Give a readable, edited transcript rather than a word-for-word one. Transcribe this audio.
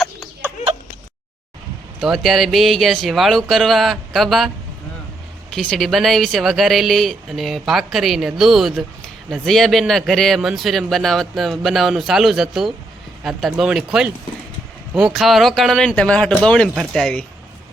તો અત્યારે બે ગયા છે વાળું કરવા. કબા ખીચડી બનાવી છે વઘારેલી અને ભાખરી ને દૂધ, અને જયાબેનના ઘરે મંચુરિયન બનાવવાનું ચાલુ જ હતું. અત્યારે બવણી ખોલ, હું ખાવા રોકાણો નહીં ને તમારા હાટું બવણી ભરતે આવી.